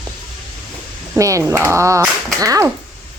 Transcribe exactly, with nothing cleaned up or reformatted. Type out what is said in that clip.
แม่นบ่อ้าว.